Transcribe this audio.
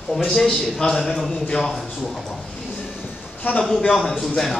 我们先写它的那个目标函数，好不好？它的目标函数在哪？